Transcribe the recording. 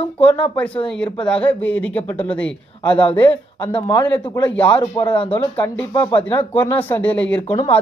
Corona பரிசோதனை இருப்பதாக விதிக்கப்பட்டுள்ளது. அதாவது அந்த மாநிலத்துக்குள்ள யார் போறதா இருந்தாலும் கண்டிப்பாக பார்த்தீங்கன்னா கொரோனா சான்றிதழ் இருக்கணும்.